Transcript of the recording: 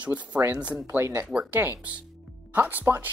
With friends and play network games. Hotspot.